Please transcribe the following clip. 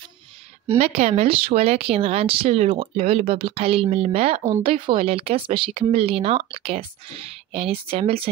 ما كاملش، ولكن غنشللو العلبة بالقليل من الماء ونضيفوه على الكاس باش يكمل لينا الكاس. يعني استعملت.